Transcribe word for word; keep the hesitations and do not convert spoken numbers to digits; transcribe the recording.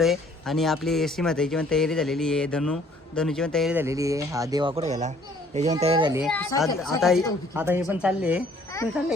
आणि आपली सीमाताईची पण तयारी झालेली आहे, धनू धनूची पण तयारी झालेली आहे. हा देवा कुठे गेला? त्याची पण तयारी झाली आहे. आत- आता आता हे पण चालले. तुम्ही चालले.